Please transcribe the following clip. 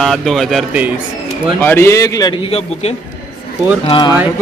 7/2023। और ये एक लड़की का बुक है। 4। हाँ।